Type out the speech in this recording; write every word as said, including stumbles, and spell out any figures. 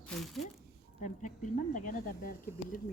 Sözü. Ben pek bilmem de gene de belki bilir miyim?